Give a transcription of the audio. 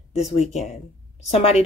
this weekend. Somebody